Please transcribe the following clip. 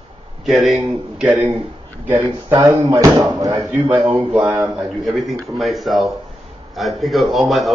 Getting styling myself. Like I do my own glam. I do everything for myself. I pick out all my